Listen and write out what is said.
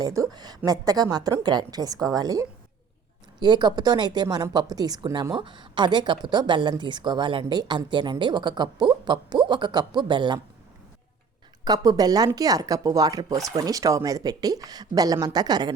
లేదు, మెత్తగా మాత్రం గ్రైండ్ చేసుకోవాలి. ఏ కప్పుతోనైతే మనం పప్పు తీసుకున్నామో అదే కప్పుతో బెల్లం తీసుకోవాలండి. అంతేనండి, ఒక కప్పు పప్పు, ఒక కప్పు బెల్లం. కప్పు బెల్లానికి అరకప్పు వాటర్ పోసుకొని స్టవ్ మీద పెట్టి బెల్లం అంతా కరగ.